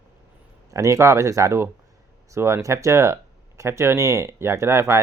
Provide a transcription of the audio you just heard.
อันนี้ก็ไปศึกษาดู ส่วน Capture Capture นี่อยากจะได้ไฟล์